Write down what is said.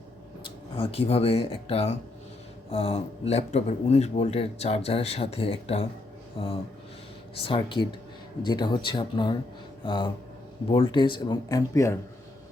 কিভাবে একটা ল্যাপটপের 19 ভোল্টের চার্জারের সাথে একটা সার্কিট, যেটা হচ্ছে আপনার ভোল্টেজ এবং অ্যাম্পিয়ার।